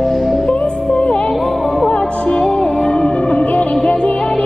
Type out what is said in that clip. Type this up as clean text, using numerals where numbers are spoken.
Is there anyone watching? I'm getting crazy.